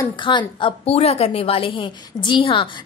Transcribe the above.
खान अब पूरा करने वाले हैं। जी हां।